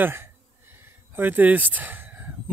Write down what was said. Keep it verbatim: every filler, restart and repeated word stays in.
Heute ist